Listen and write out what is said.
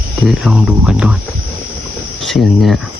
เดี๋ยวลองดูกันก่อน เสียงเนี่ย